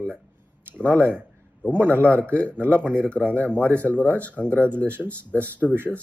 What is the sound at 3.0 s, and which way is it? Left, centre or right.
Speech, centre.